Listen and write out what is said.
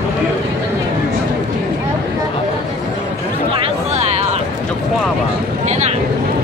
挖过来啊！就跨吧。天哪！